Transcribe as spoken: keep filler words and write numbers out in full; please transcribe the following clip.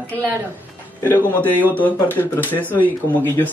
Claro. Pero como te digo, todo es parte del proceso y como que yo